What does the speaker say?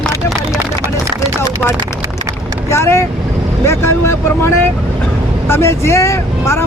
માટે ફરી એમને મને શુભેચ્છાઓ પાઠવી. ત્યારે મેં કહ્યું એ પ્રમાણે તમે જે મારા